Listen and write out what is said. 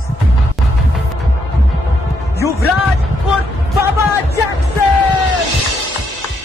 युवराज और बाबा जैक्सन।